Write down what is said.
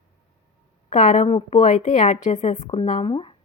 కారం ఉప్పు అయితే యాడ్ చేసేసుకుందాము.